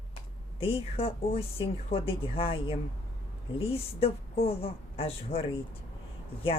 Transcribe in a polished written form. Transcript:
Тиха осінь ходить гаєм, ліс довкола аж горить. Я.